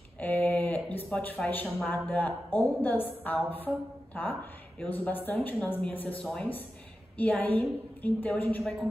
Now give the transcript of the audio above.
do Spotify chamada Ondas Alfa, tá? Eu uso bastante nas minhas sessões. E aí, então a gente vai